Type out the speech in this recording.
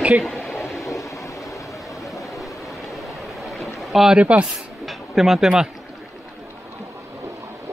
Kick. Ah, lepas. Teman-teman.